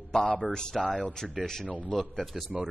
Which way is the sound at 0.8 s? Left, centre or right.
Left.